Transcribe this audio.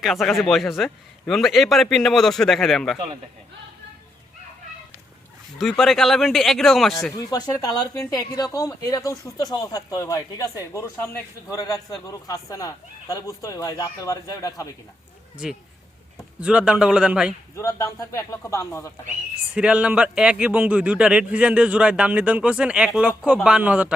কাছাকাছি বয়স আছে। রিমন ভাই, এই পারে পিনটা মধ্যে দর্শক দেখা দেয় আমরা। চলেন দেখেন। দুই পারে কালার প্রিন্টই একই রকম আসছে। দুই পাশের কালার প্রিন্ট একই রকম, এরকম সুস্থ সবল থাকতে হবে ভাই, ঠিক আছে? গরুর সামনে কিছু ধরে রাখছে আর গরু খাচ্ছে না, তাহলে বুঝতে হবে ভাই যে আপনার বাড়ির যায় ওটা খাবে কিনা। জি, জোড়ার দামটা বলে দেন ভাই। জোড়ার দাম থাকবে 1,52,000 টাকা ভাই। সিরিয়াল নাম্বার 1 এবং 2 দুইটা রেড ফ্রিজিয়ান দিয়ে জোড়ায় দাম নির্ধারণ করছেন 1,52,000 টাকা।